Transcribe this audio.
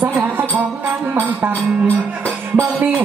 สนาของนางมันตัง บัดนี้